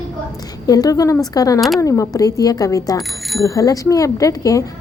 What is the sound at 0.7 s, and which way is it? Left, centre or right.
Speech, left.